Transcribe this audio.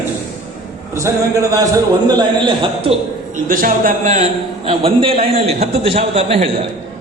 ಪ್ರಸನ್ನ ವೆಂಕಟದಾಸರು ಒಂದು ಲೈನಲ್ಲಿ 10 ದಶಾವತಾರನ, ಒಂದೇ ಲೈನಲ್ಲಿ 10 ದಶಾವತಾರನ ಹೇಳಿದ್ದಾರೆ.